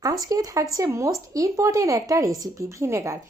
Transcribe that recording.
আজকে থাকছে most important একটা রেসিপি, ভিনেগার।